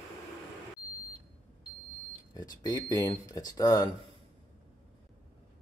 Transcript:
It's beeping. It's done.